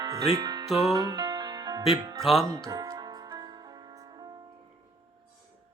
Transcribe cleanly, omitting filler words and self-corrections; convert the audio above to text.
রিক্ত, বিভ্রান্ত।